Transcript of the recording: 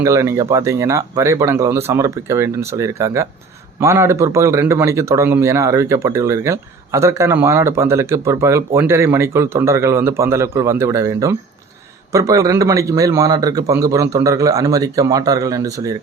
நீங்கள் பார்த்தீங்கன்னா வரைபடங்களை வந்து சமர்ப்பிக்க வேண்டும்னு சொல்லியிருக்காங்க. மாநாடு பிற்பகல் 2 மணிக்கு தொடங்கும் என அறிவிக்கப்பட்டுள்ளீர்கள். அதற்கான மாநாடு பந்தலுக்கு பிற்பகல் 1:30 மணிக்குள் தொண்டர்கள் வந்து பந்தலுக்குள் வந்துவிட வேண்டும். பிற்பகல் 2 மணிக்கு மேல் மாநாட்டிற்கு பங்கு பெறும் தொண்டர்களை அனுமதிக்க மாட்டார்கள் என்று சொல்லியிருக்காங்க.